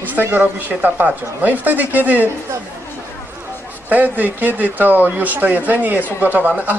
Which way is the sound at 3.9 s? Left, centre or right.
Right.